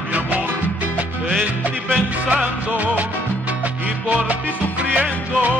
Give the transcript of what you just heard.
Mi amor, en ti pensando y por ti sufriendo.